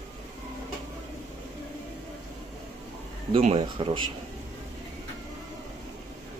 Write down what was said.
Думаю, хороша.